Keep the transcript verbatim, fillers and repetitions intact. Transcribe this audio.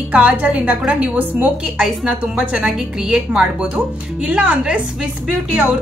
ಈ ಕಾಜಲ್ ಇಂದ ಕೂಡ ನೀವು ಸ್ಮೋಕಿ ಐಸ್ ನ ತುಂಬಾ ಚೆನ್ನಾಗಿ ಕ್ರಿಯೇಟ್ ಮಾಡಬಹುದು. ಇಲ್ಲ ಅಂದ್ರೆ ಸ್ವಿಸ್ ಬ್ಯೂಟಿ ಅವ್ರ.